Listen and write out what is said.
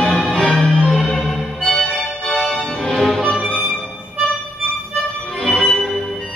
(no speech)